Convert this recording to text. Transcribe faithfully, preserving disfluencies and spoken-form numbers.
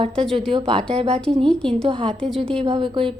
ভর্তা যদিও পাটায় বাটিনি, কিন্তু হাতে যদি এভাবে করে।